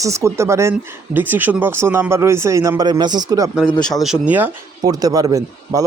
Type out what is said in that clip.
Message করতে পারেন, description বক্সও নাম্বার রয়েছে, এই নাম্বারে মেসেজ করে আপনারা কিন্তু সাজেশন নিয়ে পড়তে পারবেন। ভালো।